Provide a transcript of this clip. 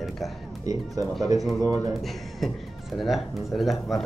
やるか。え、それまた別の動画じゃない？それな、それだ。また。